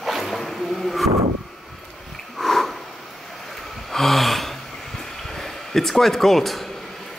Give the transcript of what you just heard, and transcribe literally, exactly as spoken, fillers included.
It's quite cold.